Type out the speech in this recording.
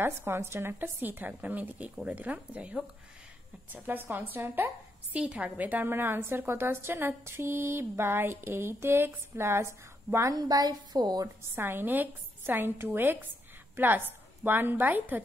Plus constant একটা C থাকবে। আমি এদিকেই করে দিলাম, যাই হোক। আচ্ছা, প্লাস কনস্ট্যান্ট একটা সি থাকবে। তার মানে আনসার কত আসছে না 3 by 8 x plus 1 by 4 sine x sine 2 x plus 1 by